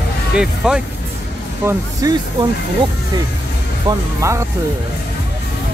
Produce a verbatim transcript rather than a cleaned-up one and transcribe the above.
Gefolgt von Süß und Fruchtig von Martel.